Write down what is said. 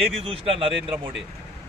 ఏది చూసినా నరేంద్ర మోడీ.